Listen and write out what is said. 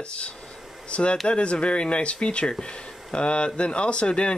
So that is a very nice feature. Then also down